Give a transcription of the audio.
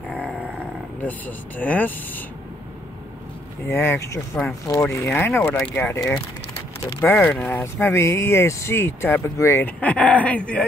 This is this. Yeah, extra fine 40. I know what I got here. It's a better than that. It's maybe EAC type of grade. I